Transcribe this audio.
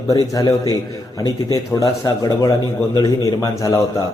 भरीत झाले होते आणि तिथे थोडासा गडबड आणि गोंधळही निर्माण झाला होता.